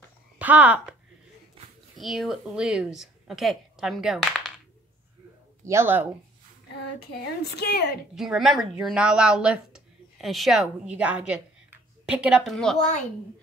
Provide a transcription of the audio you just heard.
Pop, you lose. Okay, time to go. Yellow. Okay, I'm scared. Remember, you're not allowed to lift and show. You gotta just pick it up and look. One.